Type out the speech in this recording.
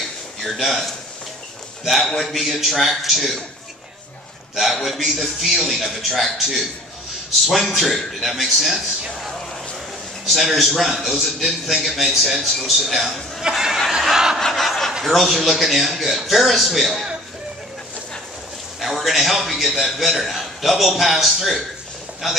You're done. That would be a track two. That would be the feeling of a track two. Swing through. Did that make sense? Centers run. Those that didn't think it made sense, go sit down. Girls, you're looking in. Good. Ferris wheel. Now we're going to help you get that better now. Double pass through. Now the